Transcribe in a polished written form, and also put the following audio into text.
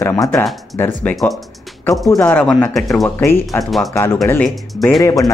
ಮಾತ್ರ ಧರಿಸಬೇಕು. ಕಪ್ಪು ದಾರವನ್ನು ಕಟ್ಟಿರುವ ಕೈ ಅಥವಾ ಕಾಲುಗಳಲ್ಲಿ ಬೇರೆ ಬಣ್ಣ.